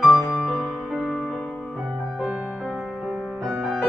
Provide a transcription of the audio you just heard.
(no speech)